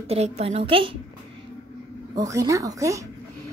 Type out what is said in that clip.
Electric pan, okay? Okay na, okay?